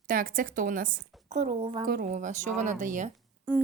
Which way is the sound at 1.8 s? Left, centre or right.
Right.